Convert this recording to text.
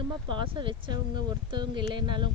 பாசம் வச்சவங்க ஒருத்தவங்க இல்லைனாலும்.